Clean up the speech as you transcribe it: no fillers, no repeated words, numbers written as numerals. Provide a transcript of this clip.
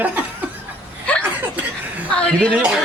இதுலயும்.